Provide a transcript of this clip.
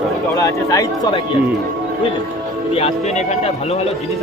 চওড়া আছে, সাইজ সব একই আছে, বুঝলেন? যদি আসবেন এখানটায় ভালো ভালো জিনিস।